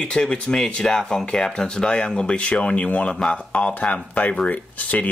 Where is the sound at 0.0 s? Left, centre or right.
Centre.